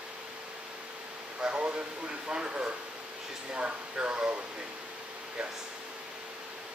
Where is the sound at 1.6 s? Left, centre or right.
Right.